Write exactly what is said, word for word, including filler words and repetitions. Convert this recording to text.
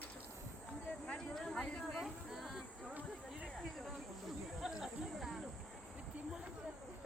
이제 다리를 이렇게 이렇게.